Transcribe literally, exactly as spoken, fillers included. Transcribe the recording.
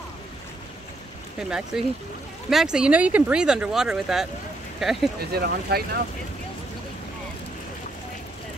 Hey, Maxie. Maxie, you know you can breathe underwater with that. Okay. Is it on tight now?